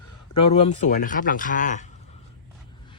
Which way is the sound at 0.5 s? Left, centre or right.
Centre.